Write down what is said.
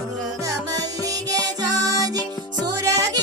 ಮೃಗ ಮಲ್ಲಿಗೆ ಜಾಜಿ ಸುರಗಿ.